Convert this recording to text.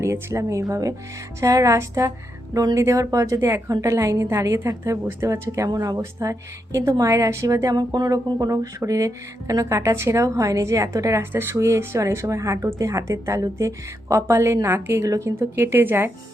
দাঁড়িয়েছিলাম এইভাবে। সারা রাস্তা ডন্ডি দেওয়ার পর যদি 1 ঘন্টা লাইনে দাঁড়িয়ে থাকতে হয়, বুঝতে পারছো কেমন অবস্থা হয়। কিন্তু মায়ের আশীর্বাদে আমার কোনো রকম কোনো শরীরে কোনো কাটা ছেঁড়াও হয়নি, যে এতটা রাস্তা শুয়ে এসেছি। অনেক সময় হাঁটুতে, হাতের তালুতে, কপালে, নাকে এগুলো কিন্তু কেটে যায়।